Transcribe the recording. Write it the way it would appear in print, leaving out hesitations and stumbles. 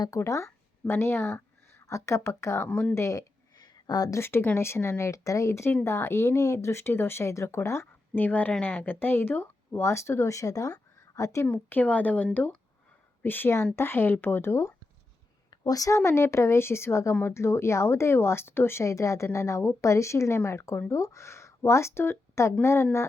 ಕೂಡ ಮನೆಯ ಅಕ್ಕಪಕ್ಕ ಮುಂದೆ ದೃಷ್ಟಿ ಗಣೇಶನನ್ನು ಇಡ್ತಾರೆ. ಇದರಿಂದ ಏನೇ ದೃಷ್ಟಿದೋಷ ಇದ್ದರೂ ಕೂಡ ನಿವಾರಣೆ ಆಗುತ್ತೆ. ಇದು ವಾಸ್ತುದೋಷದ ಅತಿ ಮುಖ್ಯವಾದ ಒಂದು ವಿಷಯ ಅಂತ ಹೇಳ್ಬೋದು. ಹೊಸ ಮನೆ ಪ್ರವೇಶಿಸುವಾಗ ಮೊದಲು ಯಾವುದೇ ವಾಸ್ತುದೋಷ ಇದ್ದರೆ ಅದನ್ನು ನಾವು ಪರಿಶೀಲನೆ ಮಾಡಿಕೊಂಡು ವಾಸ್ತು ತಜ್ಞರನ್ನು.